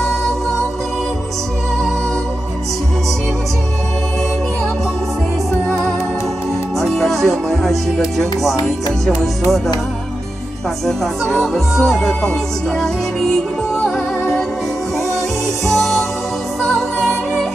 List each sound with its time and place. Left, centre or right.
6.8 s music: centre
10.9 s music: centre
13.7 s music: centre
15.6 s music: centre